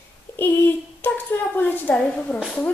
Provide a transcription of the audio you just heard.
I ta, która poleci dalej, po prostu.